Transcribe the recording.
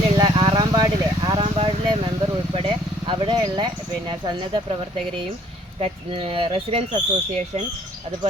ആറാം വാർഡിലെ മെമ്പർ ഉൾപ്പെടെ അവിടെയുള്ള പിന്നെ സന്നദ്ധ പ്രവർത്തകരെയും റെസിഡൻസ് അസോസിയേഷൻ, അതുപോലെ.